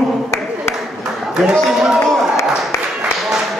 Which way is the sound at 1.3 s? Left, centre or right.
Centre.